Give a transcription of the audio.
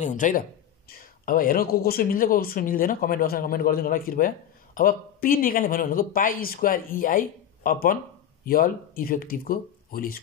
हुन्छ है त। अब हेरौँ को कसो मिल्छ, को कसो मिल्दैन, कमेन्ट बक्समा कमेन्ट गरिदिनु होला कृपया। अब पी निकाल्ने भन्यो भनेको pi square EI upon L इफेक्टिभको whole.